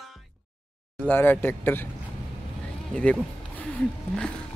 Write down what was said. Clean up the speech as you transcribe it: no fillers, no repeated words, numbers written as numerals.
चला रहा है ट्रैक्टर, ये देखो।